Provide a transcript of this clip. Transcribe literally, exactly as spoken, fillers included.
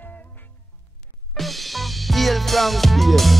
Hail Frank.